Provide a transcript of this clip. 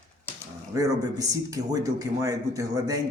Вироби бесідки, гойдалки мають бути гладенькі.